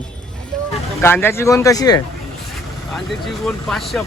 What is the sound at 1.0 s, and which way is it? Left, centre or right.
A man's voice, centre.